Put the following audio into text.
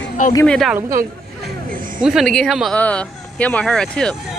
Oh, give me $1. We finna get him or her a tip.